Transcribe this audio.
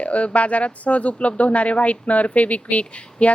बाजारात सहज उपलब्ध होणारे व्हाईटनर, फेविक्विक या.